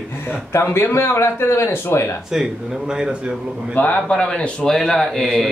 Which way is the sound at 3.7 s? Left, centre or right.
Left.